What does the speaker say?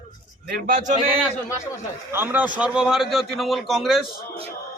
নির্বাচনে আমরা সর্বভারতীয় তৃণমূল কংগ্রেস।